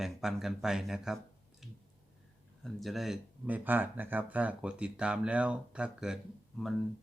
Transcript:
บ่งปันกันไปนะครับ ท่านจะได้ไม่พลาดนะครับ ถ้ากดติดตามแล้วถ้าเกิดมัน